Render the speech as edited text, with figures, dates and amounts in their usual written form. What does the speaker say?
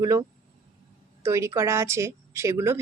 তৈরি করা আছে সেগুলো।